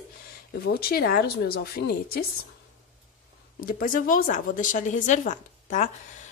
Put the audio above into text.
Eu vou tirar os meus alfinetes. Depois eu vou usar, vou deixar ele reservado, tá?